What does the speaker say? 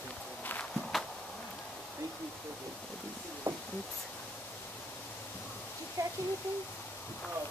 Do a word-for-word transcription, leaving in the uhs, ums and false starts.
Oops. Did you catch anything?